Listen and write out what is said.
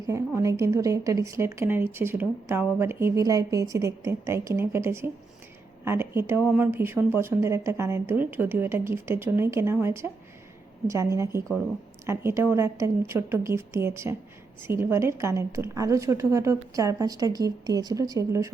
অনেকদিন ধরে একটা রিসলেট কেনার ইচ্ছে ছিল, তাও আবার এভিল I পেয়েছি দেখতে, তাই কিনে ফেলেছি। আর এটাও আমার ভীষণ পছন্দের একটা কানের দুল, যদিও এটা গিফটের জন্যই কেনা হয়েছে, জানি না কী করব। আর এটা ওরা একটা ছোট্ট গিফট দিয়েছে, সিলভারের কানের দুল। আরও ছোটোখাটো 4-5টা গিফট দিয়েছিল, যেগুলো।